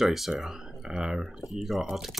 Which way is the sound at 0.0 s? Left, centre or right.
Centre.